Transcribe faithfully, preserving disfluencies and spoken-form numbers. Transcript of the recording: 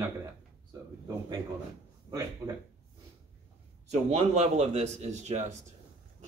Not gonna happen. So don't bank on that. Okay, okay. So one level of this is just,